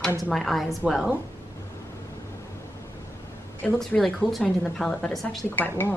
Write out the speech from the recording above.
Under my eye as well. It looks really cool toned in the palette, but it's actually quite warm.